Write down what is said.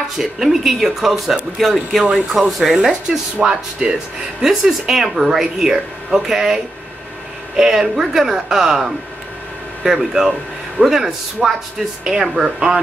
It. Let me give you a close-up. We go in closer and let's just swatch this. This is amber right here, okay? And we're gonna, there we go. We're gonna swatch this amber on.